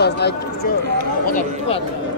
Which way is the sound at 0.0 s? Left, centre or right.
Left.